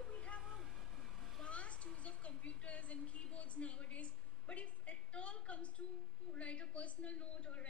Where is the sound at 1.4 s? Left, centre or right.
Left.